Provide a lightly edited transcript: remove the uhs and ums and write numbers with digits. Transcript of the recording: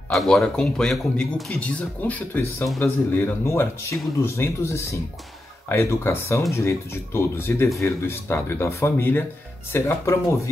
Agora acompanha comigo o que diz a Constituição Brasileira no artigo 205. A educação, direito de todos e dever do Estado e da família, será promovida.